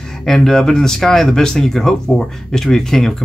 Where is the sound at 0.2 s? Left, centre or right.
Centre.